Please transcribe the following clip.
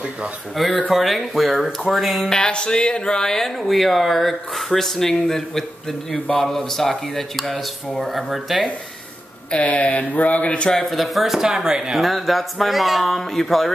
Are we recording? We are recording. Ashley and Ryan, we are christening with the new bottle of sake that you got us for our birthday. And we're all going to try it for the first time right now. No, that's my mom. You probably